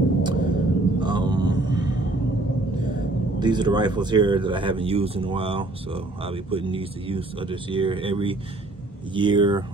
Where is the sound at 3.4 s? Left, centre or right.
Centre.